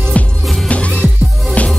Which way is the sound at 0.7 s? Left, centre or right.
Left.